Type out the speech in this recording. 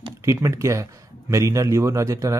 Treatment क्या है? Mirena लीवोनॉर्जेस्ट्रेल।